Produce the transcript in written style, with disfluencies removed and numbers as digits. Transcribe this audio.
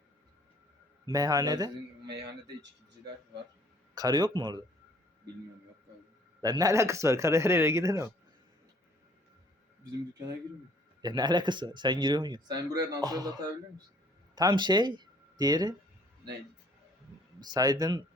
Meyhanede? Sizin meyhanede içkiciler var. Karı yok mu orada? Bilmiyorum, yok galiba. Lan ne alakası var? Karı her yere girer ama. Bizim dükkana girmiyor. Ya ne alakası var? Sen giriyorsun ya. Sen buraya dansöz atabilir misin? Tam şey diğeri Ne? Saydın.